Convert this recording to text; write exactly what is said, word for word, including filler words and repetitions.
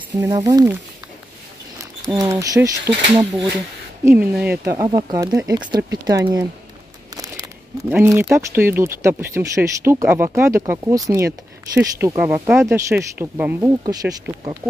Наименование шесть штук в наборе. Именно это авокадо, экстра питание. Они не так, что идут, допустим, шесть штук авокадо, кокос, нет. шесть штук авокадо, шесть штук бамбука, шесть штук кокоса.